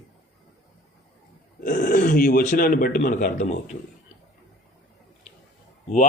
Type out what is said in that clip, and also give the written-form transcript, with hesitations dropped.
ఈ వచనాన్ని బట్టి మనకు అర్థమవుతుంది.